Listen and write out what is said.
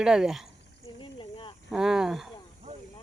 చూడవే.